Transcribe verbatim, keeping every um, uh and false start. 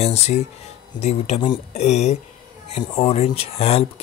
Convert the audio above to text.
See the vitamin A in orange help.